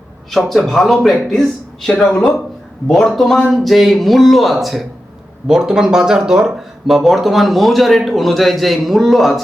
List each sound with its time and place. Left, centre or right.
0.3 s a man's voice: centre